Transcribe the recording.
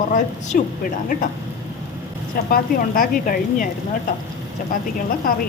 കുറച്ച് ഉപ്പിടാം കേട്ടോ. ചപ്പാത്തി ഉണ്ടാക്കി കഴിഞ്ഞായിരുന്നു കേട്ടോ. ചപ്പാത്തിക്കുള്ള കറി.